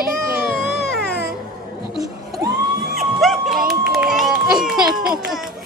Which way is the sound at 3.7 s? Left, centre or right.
Centre.